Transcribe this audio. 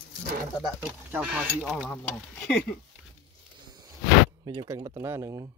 អន្តដាក់ទៅចៅស្មាធីអស់លំមក មានយើងកេញបតនានឹង។